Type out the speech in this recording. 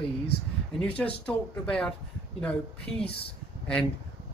And you just talked about, you know, peace and